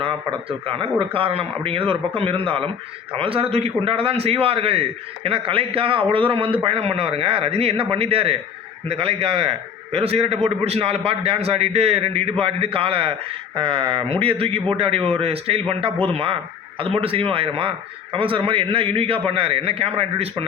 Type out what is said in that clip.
படத்துக்கான ஒரு காரணம் அப்படிங்கிறது ஒரு பக்கம் இருந்தாலும் கமல் சாரை தூக்கி கொண்டாட தான் செய்வார்கள். ஏன்னா கலைக்காக அவ்வளோ தூரம் வந்து பயணம் பண்ணவருங்க. ரஜினி என்ன பண்ணிட்டாரு இந்த கலைக்காக? வெறும் சிகரெட்டை போட்டு பிடிச்சி 4 பாட்டு டான்ஸ் ஆடிட்டு 2 இடுப்பு ஆடிட்டு காலை முடியை தூக்கி போட்டு அப்படி ஒரு ஸ்டைல் பண்ணிட்டா போதுமா? அது மட்டும் சினிமா ஆயிருமா? கமல் சார் மாதிரி என்ன யூனிக்காக பண்ணார், என்ன கேமரா இன்ட்ரடியூஸ் பண்ணார்?